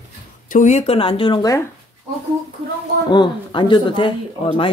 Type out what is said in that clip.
저 위에 거는 안 주는 거야? 그런 거는 안 줘도 돼? 많이.